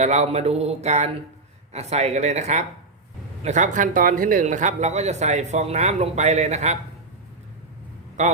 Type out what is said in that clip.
เรามาดูการ ใส่กันเลยนะครับ ขั้นตอนที่1นะครับ เราก็จะใส่ฟองน้ำลงไปเลยนะครับ ก็